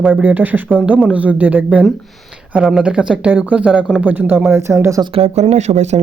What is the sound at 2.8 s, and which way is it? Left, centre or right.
Speech, centre.